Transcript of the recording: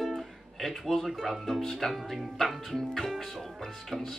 It was a grand upstanding bantam cock, so breast.